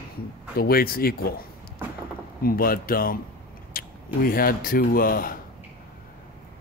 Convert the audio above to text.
The weight's equal. But we had to